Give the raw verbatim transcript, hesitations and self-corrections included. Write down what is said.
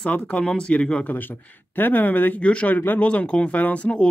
Sadık kalmamız gerekiyor arkadaşlar. T B M M'deki görüş ayrılıkları Lozan Konferansı'nı